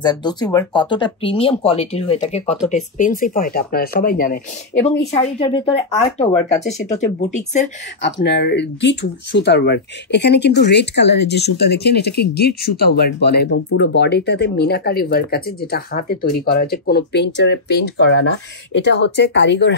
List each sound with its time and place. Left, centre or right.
0.0 s speech: centre; by 19.7 s left